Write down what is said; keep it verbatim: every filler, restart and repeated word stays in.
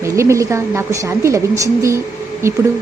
మెల్లిమెల్లిగా నాకు శాంతి లభించింది. ఇప్పుడు.